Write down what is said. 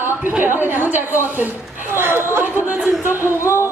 근데 누군지 알 것 같은. 아, 근데 진짜 고마워.